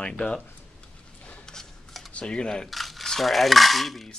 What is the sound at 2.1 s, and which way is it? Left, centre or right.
Speech, left.